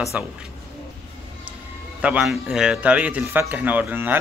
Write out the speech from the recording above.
أصور. طبعا طريقة الفك إحنا وريناها.